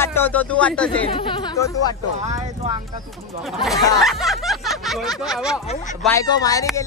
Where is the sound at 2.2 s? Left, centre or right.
Right.